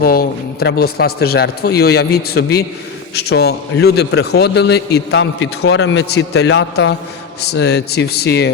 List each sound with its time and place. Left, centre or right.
0.0 s a man's voice: left